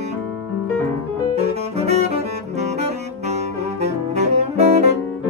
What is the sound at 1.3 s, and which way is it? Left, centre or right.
Saxophone, centre.